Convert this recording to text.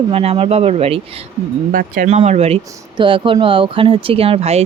মানে আমার বাবার বাড়ি, বাচ্চার মামার বাড়ি। তো এখন ওখানে হচ্ছে কি আমার ভাই।